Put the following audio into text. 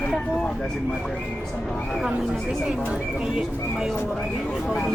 Doesn't matter kung isang bahay. Kami na din kay Mayora din. Ikaw din.